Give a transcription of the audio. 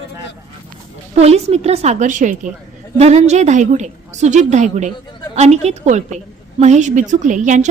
Police मित्र सागर शेळके, धनंजय धायगुडे, सुजित धायगुडे, अनिकेत कोळपे, महेश बिचुकले यांच्या.